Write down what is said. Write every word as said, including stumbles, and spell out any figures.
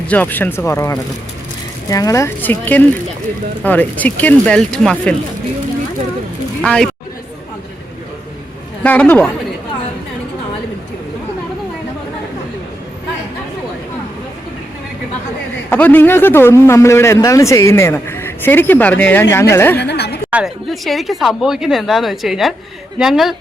Veg options കുറവാണല്ലോ. ഞങ്ങൾ chicken, sorry, chicken belt muffin. ആ, ഇ- നടന്നു പോവാം. അപ്പോൾ നിങ്ങൾക്ക് തോന്നും നമ്മളിവിടെ എന്താണ് ചെയ്യുന്നതെന്ന്. ശരിക്കും പറഞ്ഞു കഴിഞ്ഞാൽ ഞങ്ങൾ, അതെ, ഇത് ശരിക്കും സംഭവിക്കുന്നത് എന്താണെന്ന് വെച്ച് കഴിഞ്ഞാൽ ഞങ്ങൾ.